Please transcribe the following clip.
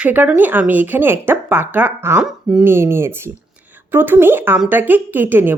সে কারণে আমি এখানে একটা পাকা আম নিয়ে নিয়েছি। প্রথমেই আমটাকে কেটে নেব।